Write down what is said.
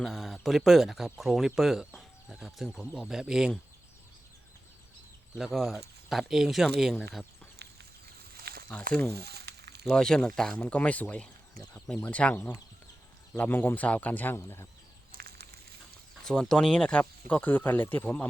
ตัว ripper นะครับ โครง ripper นะครับ ซึ่งผมออกแบบเอง แล้วก็ตัดเองเชื่อมเองนะครับ ซึ่ง รอยเชื่อมต่างๆ มันก็ไม่สวยนะครับ ไม่เหมือนช่างเนาะ เรามางมซาวการช่างนะครับ ส่วนตัวนี้นะครับก็คือแผ่นเหล็กที่ผมเอา